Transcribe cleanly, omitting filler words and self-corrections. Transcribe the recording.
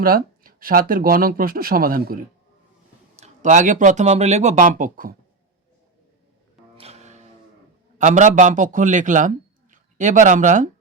আমরা 7-এর গ নং প্রশ্ন সমাধান করি। তো আগে প্রথম আমরা লিখব বাম পক্ষ। আমরা বাম পক্ষ লিখলাম। এবার আমরা